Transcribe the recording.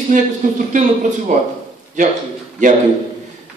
Якось конструктивно працювати. Дякую. Дякую.